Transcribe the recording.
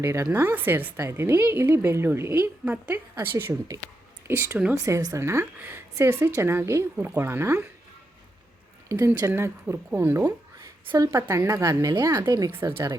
ಇರೋದನ್ನ ಸೇರಿಸ್ತಾ ಇದ್ದೀನಿ. ಇಲ್ಲಿ ಬೆಳ್ಳುಳ್ಳಿ ಮತ್ತು ಹಸಿ ಶುಂಠಿ ಇಷ್ಟನ್ನು ಸೇರಿಸೋಣ. ಸೇರಿಸಿ ಚೆನ್ನಾಗಿ ಹುರ್ಕೊಳ್ಳೋಣ. ಇದನ್ನು ಚೆನ್ನಾಗಿ ಹುರ್ಕೊಂಡು ಸ್ವಲ್ಪ ತಣ್ಣಗಾದಮೇಲೆ ಅದೇ ಮಿಕ್ಸರ್ ಜಾರಿಗೆ.